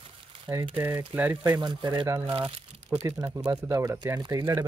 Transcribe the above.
ಯಾನಿತ್ತೆ clarify ಮನ್ಪೆರೆ ಏರಾಲ್ನ ಗೊತ್ತಿತ್ತಿನಕುಲು ಬತ್ತದ ಅವಡತ್ತೆ. ಯಾನಿತ್ತೆ ಇಲ್ಲಡೆ.